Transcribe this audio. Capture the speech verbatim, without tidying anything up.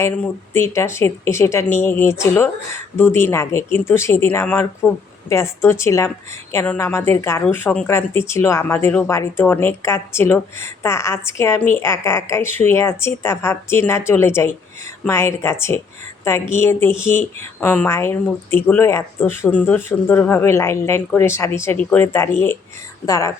মায়ের মূর্তিটা সে সেটা নিয়ে গিয়েছিলো দুদিন আগে, কিন্তু সেদিন আমার খুব ব্যস্ত ছিলাম, কেননা আমাদের গারো সংক্রান্তি ছিল, আমাদেরও বাড়িতে অনেক কাজ ছিল। তা আজকে আমি একা একাই শুয়ে আছি, তা ভাবছি না চলে যাই মায়ের কাছে। তা গিয়ে দেখি মায়ের মূর্তিগুলো এত সুন্দর সুন্দরভাবে লাইন লাইন করে সারি সারি করে দাঁড়িয়ে দাঁড়া।